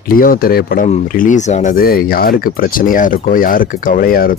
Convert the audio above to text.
Leo திரைப்படம் release ஆனது யாருக்கு பிரச்சனையாக இருக்கோ, யாருக்கு கவலையாக இருக்கோ.